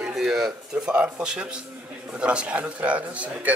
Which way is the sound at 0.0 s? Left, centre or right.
Centre.